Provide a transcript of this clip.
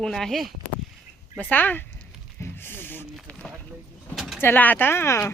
ऊन आहे, बसा. चला आता.